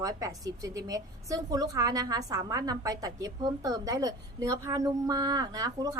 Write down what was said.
180เซนติเมตรซึ่งคุณลูกค้านะคะ สามารถนำไปตัดเย็บเพิ่มเติมได้เลย เนื้อผ้านุ่มมากนะคุณลูกค้า